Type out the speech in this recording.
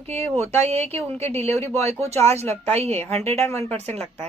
कि होता ये है कि उनके डिलीवरी बॉय को चार्ज लगता ही है, 101% लगता है।